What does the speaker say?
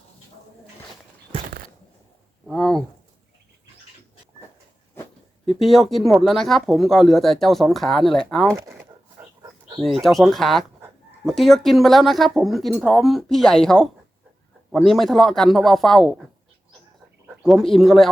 เอา พี่ๆเขากินหมดแล้วนะครับ ผมก็เหลือแต่เจ้าสองขานี่แหละเอา นี่เจ้าสองขา เมื่อกี้ก็กินไปแล้วนะครับ ผมกินพร้อมพี่ใหญ่เขา วันนี้ไม่ทะเลาะกันเพราะว่าเฝ้า รวมอิ่มก็เลย